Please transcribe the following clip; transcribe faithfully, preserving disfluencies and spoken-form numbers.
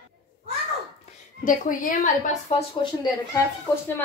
देखो ये हमारे पास फर्स्ट क्वेश्चन दे रखा है। क्वेश्चन।